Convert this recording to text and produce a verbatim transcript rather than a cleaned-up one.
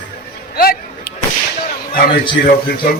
আমি চিরকৃতজ্ঞ।